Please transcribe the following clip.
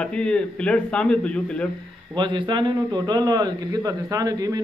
ن٘تی پلیئرز ژام یودپا جو پلیئرز؟ وزیرستان نُو ٹوٹل گلگت بلتستان ٹیم۔